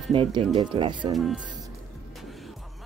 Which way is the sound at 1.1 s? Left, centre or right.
Centre.